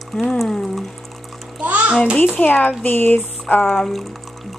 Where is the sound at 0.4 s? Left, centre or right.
Centre.